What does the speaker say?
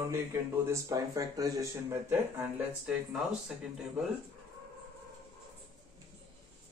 Only you can do this prime factorization method. And let's take now second table.